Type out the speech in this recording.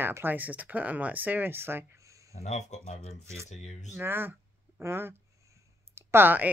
Out of places to put them, like, seriously. And I've got no room for you to use. No. No. But it